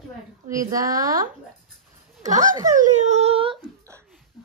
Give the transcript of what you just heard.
Rhythm क्या कर रहे हो?